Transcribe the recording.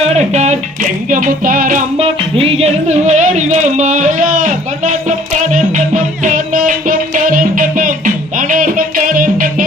எங்க முத்தாரம்மா நீ எழுந்து ஓடிவாம்மா. தன்னாட்டம் தானே நன்னம் தானே தானே நன்னம் தானே தானே.